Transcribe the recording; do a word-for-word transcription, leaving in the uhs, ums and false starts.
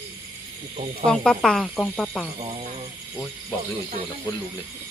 กอง กองประปากองประปา อ๋อ โอ้ยบอกถึงไอ้โจแล้วคนลุกเลย